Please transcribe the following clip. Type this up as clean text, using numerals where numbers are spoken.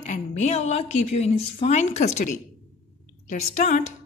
And may Allah keep you in His fine custody. Let's start.